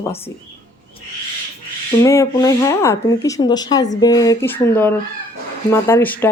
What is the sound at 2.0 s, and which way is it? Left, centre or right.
Speech, centre.